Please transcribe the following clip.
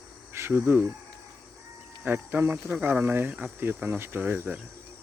শুধু একটা মাত্র কারণে আত্মীয়তা নষ্ট হয়ে যায়।